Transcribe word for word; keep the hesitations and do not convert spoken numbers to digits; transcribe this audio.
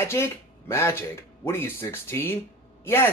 Magic? Magic? What are you, sixteen? Yes.